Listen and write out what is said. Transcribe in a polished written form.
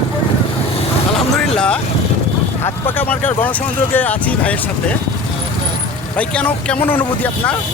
আলহামদুলিল্লাহ, হাত পাকা মার্কার গণসংযোগে আছি ভাইয়ের সাথে। ভাই, কেমন অনুভূতি আপনার?